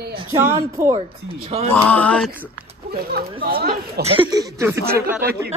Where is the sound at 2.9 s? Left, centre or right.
Right.